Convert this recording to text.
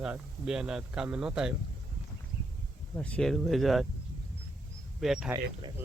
બેન આજ કામે નહોતા આવ્યા. શેર બેઠા એટલે.